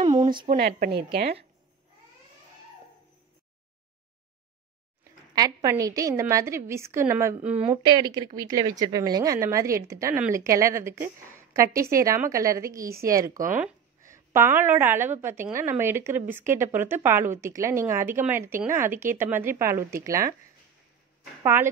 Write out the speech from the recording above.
3 spoon add பண்ணியிருக்கேன். Add பண்ணிவிட்டு இந்த மாதிரி விஸ்கு நம்ம முட்டை அடிக்கிறதுக்கு வீட்டில் வச்சுருப்போம் இல்லைங்க, அந்த மாதிரி எடுத்துட்டால் நம்மளுக்கு கிளறதுக்கு கட்டி சேராமல் கிளறதுக்கு ஈஸியாக இருக்கும். பாலோட அளவு பார்த்திங்கன்னா நம்ம எடுக்கிற பிஸ்கெட்டை பொறுத்து பால் ஊற்றிக்கலாம். நீங்கள் அதிகமாக எடுத்திங்கன்னா அதுக்கேற்ற மாதிரி பால் ஊற்றிக்கலாம். பால்.